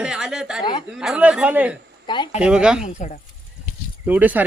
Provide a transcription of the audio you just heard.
हे बघा, एवढे सारे.